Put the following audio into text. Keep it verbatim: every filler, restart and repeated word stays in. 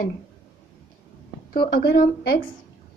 तो अगर हम x।